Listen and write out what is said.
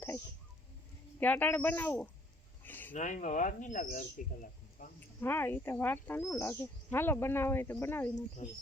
થાય કે અટાણે બનાવવો? ના, એમાં વાર નહીં લાગે, અડધી કલાકનું કામ. હા, એ તો વાર તો ન લાગે. હાલો, બનાવો હોય તો બનાવી નાખીએ.